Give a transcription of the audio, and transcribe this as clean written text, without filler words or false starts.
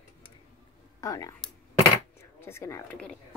Oh no. Just gonna have to get it.